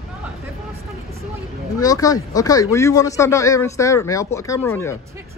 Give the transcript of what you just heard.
Okay. Well, you want to stand out here and stare at me? I'll put a camera on you.